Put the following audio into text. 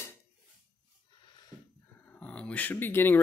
We should be getting